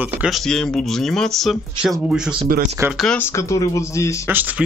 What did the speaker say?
Пока что я им буду заниматься. Сейчас буду еще собирать каркас, который вот здесь. Пока что, в